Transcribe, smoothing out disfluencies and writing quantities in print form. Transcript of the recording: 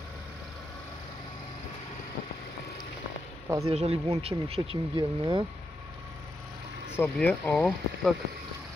Teraz jeżeli włączymy przeciwmgielny sobie, o, tak.